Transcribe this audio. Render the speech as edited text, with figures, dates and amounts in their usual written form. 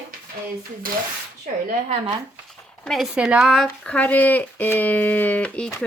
Size şöyle hemen mesela kare ilk.